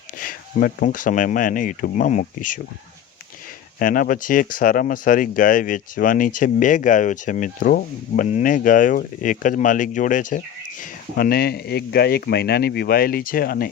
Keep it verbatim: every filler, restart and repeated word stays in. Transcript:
અમે ટૂંક સમયમાં એને યુટ્યુબમાં મૂકીશું. એના પછી એક સારામાં સારી ગાય વેચવાની છે. બે ગાયો છે મિત્રો, બંને ગાયો એક જ માલિક જોડે છે અને એક ગાય એક મહિનાની વિવાયેલી છે અને.